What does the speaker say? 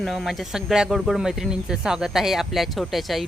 माझ्या सगळ्या गोडगोड मैत्रिणींचं स्वागत आहे आपल्या छोट्याशा.